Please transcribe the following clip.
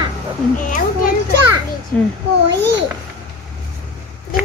പൂച്ച, കോഴി.